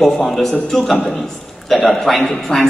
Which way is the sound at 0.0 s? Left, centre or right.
Centre.